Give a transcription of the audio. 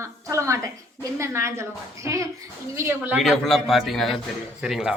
சொல்ல மாட்டேன், என்ன நான் சொல்ல மாட்டேன். நீங்கள் வீடியோ ஃபுல்லாக வீடியோ ஃபுல்லாக பார்த்தீங்கன்னா தான் தெரியும், சரிங்களா?